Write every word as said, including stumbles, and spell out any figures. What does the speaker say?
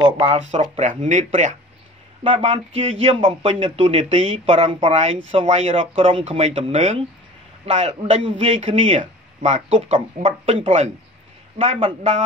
បាលស្រុកព្រះនេត្រព្រះ ដែលបានព្យាយាមបំពេញនូវតួនាទីប្រឹងប្រែងស្វែងរកក្រុមក្មេងទំនើងដែលដេញវាយគ្នាបាទគប់កំបិតពេញផ្លូវ ដែលបណ្ដា